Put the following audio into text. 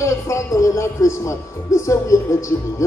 From now in a Christmas. Me say wait the Jimmy. You